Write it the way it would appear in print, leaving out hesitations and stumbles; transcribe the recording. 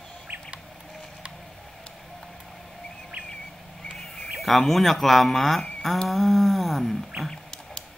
Kamunya kelamaan. Ah.